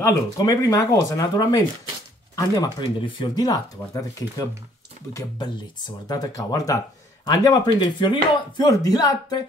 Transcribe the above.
Allora, come prima cosa, naturalmente, andiamo a prendere il fior di latte. Guardate che bellezza, guardate qua, guardate. Andiamo a prendere il fiorino, fior di latte.